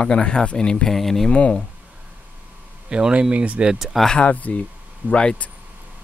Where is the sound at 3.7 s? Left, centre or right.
Centre.